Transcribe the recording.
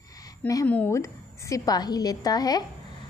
महमूद सिपाही लेता है।